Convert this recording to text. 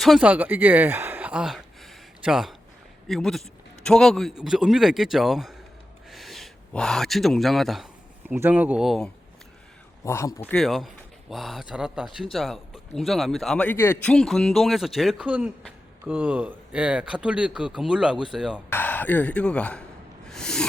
천사가 이게 자, 이거 무슨 조각 무슨 의미가 있겠죠. 와, 진짜 웅장하다. 웅장하고, 와, 한번 볼게요. 와, 잘 왔다. 진짜 웅장합니다. 아마 이게 중근동에서 제일 큰 예, 카톨릭 그 건물로 알고 있어요. 아, 예, 이거가.